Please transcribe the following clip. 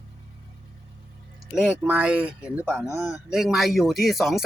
เลขไมล์เห็นหรือเปล่านะ เลขไมล์อยู่ที่